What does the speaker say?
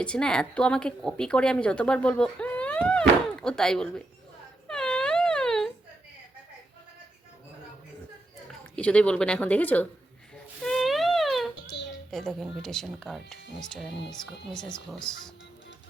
না, এত আমাকে কপি করে, আমি যতবার বলবো ও তাই বলবে, কিছুতেই বলবে না। এখন দেখেছো? এই দেখো invitation card, Mr and Mrs Ghosh.